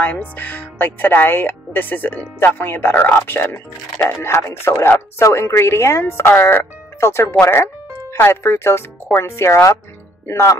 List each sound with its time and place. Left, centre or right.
0.0 s speech: left